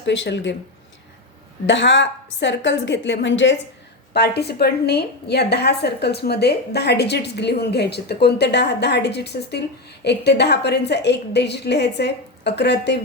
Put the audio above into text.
Special game. 10 circles घेतले, म्हणजेच पार्टिसिपंटनी या 10 सर्कल्समध्ये 10 डिजिट्स लिहून घ्यायचे. तर कोणते 10 डिजिट्स असतील? 1 ते 10पर्यंतचा एक डिजिट लिहायचं आहे, 11 ते.